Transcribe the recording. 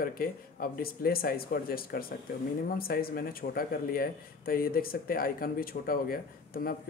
करके आप display size को एडजस्ट कर सकते हो। मिनिमम साइज़ मैंने छोटा कर लिया है, तो ये देख सकते हैं आइकन भी छोटा हो गया। तो मैं